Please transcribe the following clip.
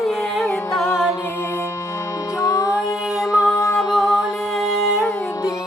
তালে জয় মা বলে।